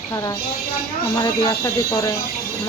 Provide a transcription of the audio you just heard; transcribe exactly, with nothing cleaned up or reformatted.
তারা আমার বিয়া শাদি করে।